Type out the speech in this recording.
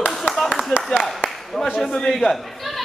Musst du machen, Christian. Immer schön bewegen.